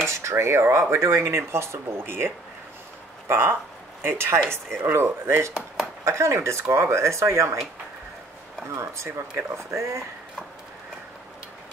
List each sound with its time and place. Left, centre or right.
0.1 s speech: right
6.0 s speech: right
8.7 s speech: right